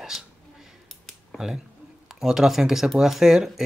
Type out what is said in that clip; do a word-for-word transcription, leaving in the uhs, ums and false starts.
¿Vale? Otra opción que se puede hacer.